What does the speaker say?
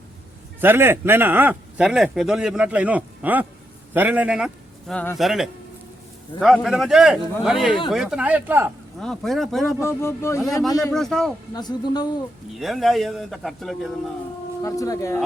సరేలే నైనా, సరేలే, పెద్దోళ్ళు చెప్పినట్లు అయిను. సరేలే నైనా, సరేలే. పెద్ద మంచి మరి పోయొత్తున్నా ఎట్లా? పోయిరా పోయిరా, పో, పో, పో. మళ్ళీ ఎప్పుడు వస్తావు? నసుగుతున్నావు. ఏం లే, ఏదో ఇంత ఖర్చులకు ఏదన్నా. ఖర్చులకే.